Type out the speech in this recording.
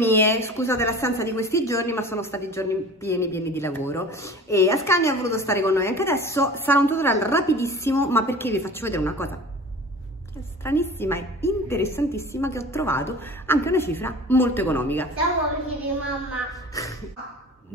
Mie, scusate l'assenza di questi giorni, ma sono stati giorni pieni pieni di lavoro e Ascanio ha voluto stare con noi anche adesso. Sarà un tutorial rapidissimo, ma perché vi faccio vedere una cosa stranissima e interessantissima che ho trovato anche una cifra molto economica. Ciao amici di mamma.